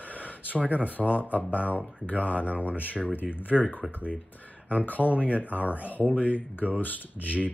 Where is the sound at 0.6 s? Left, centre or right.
Right.